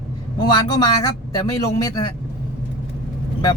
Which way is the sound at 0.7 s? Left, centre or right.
Centre.